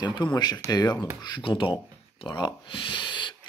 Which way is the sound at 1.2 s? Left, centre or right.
Left.